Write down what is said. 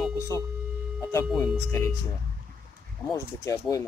Кусок от обоймы, скорее всего. А может быть и обойма.